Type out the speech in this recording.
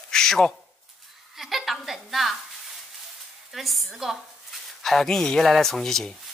10个。当凳了，炖4个。还要跟爷爷奶奶送起去。